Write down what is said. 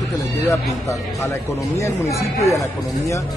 Que les debe apuntar a la economía del municipio y a la economía.